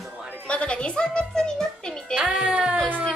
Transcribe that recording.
まあだから2、3月になってみて、ちょっと落ち着い